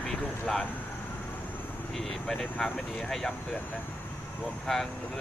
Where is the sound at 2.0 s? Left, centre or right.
Centre.